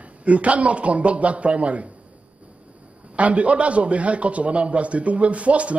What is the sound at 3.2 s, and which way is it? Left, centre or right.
A man's voice, right.